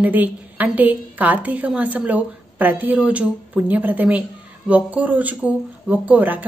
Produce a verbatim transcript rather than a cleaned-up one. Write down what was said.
అంటే కార్తీక మాసంలో ప్రతిరోజు పుణ్యవ్రతమే. ఒక్కో రోజుకు ఒక్కో రకం.